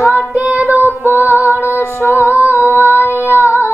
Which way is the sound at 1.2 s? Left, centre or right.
Left.